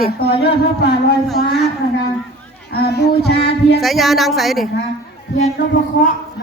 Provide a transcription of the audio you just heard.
ต่อยอดพระป่าลอยฟ้านะคะ บูชาเทียน สายยานางใสนี่ นะคะเทียนนพเคราะห์